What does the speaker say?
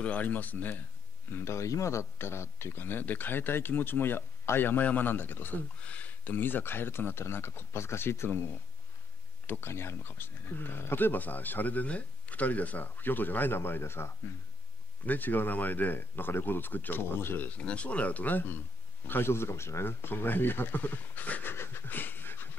れありますね。うん、だから今だったらっていうかね、で変えたい気持ちも山々なんだけどさ、でもいざ変えるとなったらなんかこっぱずかしいっていうのもどっかにあるのかもしれないね。だから例えばさ、シャレでね、2人でさ、フキノトウじゃない名前でさ、ね、違う名前でなんかレコード作っちゃうとか。そう、面白いですね。そうなるとね、解消するかもしれないね、その悩みが。